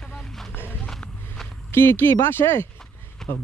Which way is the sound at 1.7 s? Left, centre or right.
Left.